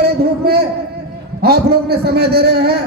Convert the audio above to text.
धूप में आप लोग ने समय दे रहे हैं।